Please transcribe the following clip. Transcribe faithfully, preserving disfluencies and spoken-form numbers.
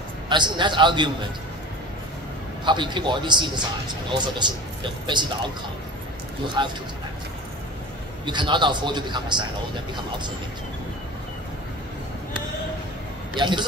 I think that argument, probably people already see the signs and also the, the basic outcome. You have to connect. You cannot afford to become a silo, then become obsolete. Yeah, because.